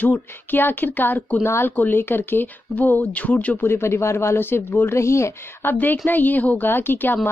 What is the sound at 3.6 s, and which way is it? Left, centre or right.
A woman's voice, left.